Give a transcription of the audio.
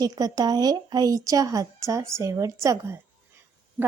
कथा आहे आईच्या हातचा शेवटचा घास.